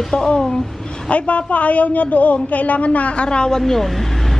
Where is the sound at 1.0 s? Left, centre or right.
Left.